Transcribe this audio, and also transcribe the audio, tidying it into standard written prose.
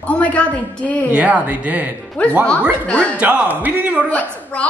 Oh my God, they did. Yeah, they did. What is wrong with us? We're dumb. We didn't even order. What's wrong